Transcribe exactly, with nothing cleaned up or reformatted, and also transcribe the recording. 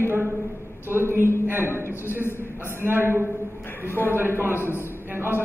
To let me in. This is a scenario before the reconnaissance. In other